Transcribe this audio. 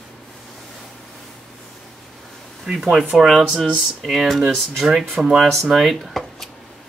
3.4 ounces, and this drink from last night.